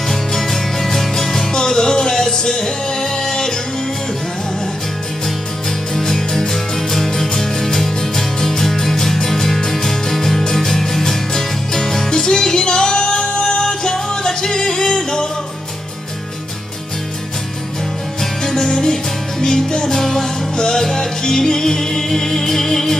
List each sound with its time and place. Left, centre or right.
0.1 s music: centre
5.9 s music: centre
18.4 s music: centre
20.5 s music: left